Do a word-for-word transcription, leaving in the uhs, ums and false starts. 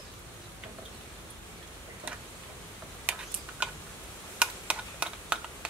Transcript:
(no speech)